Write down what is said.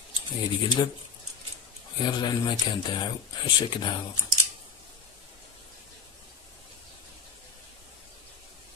يتقلب ويرجع للمكان تاعو على الشكل هذا.